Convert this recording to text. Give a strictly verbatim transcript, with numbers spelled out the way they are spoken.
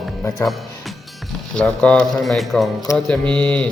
นะครับ แล้วก็ข้างในกล่องก็จะมี